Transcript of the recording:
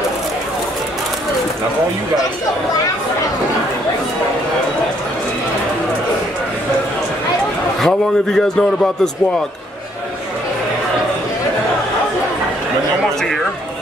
That's all you guys. How long have you guys known about this walk? Almost a year.